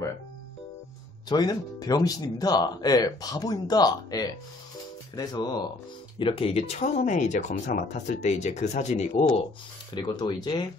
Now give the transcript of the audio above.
저희는 병신입니다. 예, 바보입니다. 예. 그래서 이렇게 이게 처음에 이제 검사 맡았을 때 이제 그 사진이고, 그리고 또 이제.